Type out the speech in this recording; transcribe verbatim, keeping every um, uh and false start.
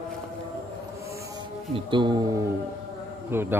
Itu sudah.